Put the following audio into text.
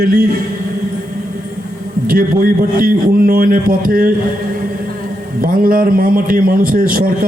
যে বৈবাটি উন্নয়নের পথে বাংলার মামাটি মানুষের সরকার।